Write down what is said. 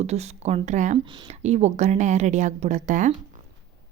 ಕುದಿಸ್ಕೊಂಡ್ರೆ ಈ ಒಗ್ಗರಣೆ ರೆಡಿ ಆಗಿಬಿಡುತ್ತೆ.